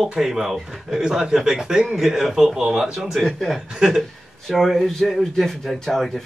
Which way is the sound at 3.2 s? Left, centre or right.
Centre.